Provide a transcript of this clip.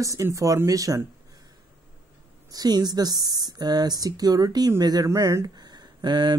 Information. Since the security measurement.